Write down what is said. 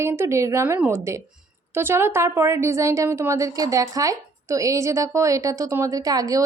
কিন্তু 1.5 গ্রামের মধ্যে। তো চলো তারপরের ডিজাইনটা আমি তোমাদেরকে দেখাই। তো এই যে দেখো, এটা তো তোমাদেরকে আগেও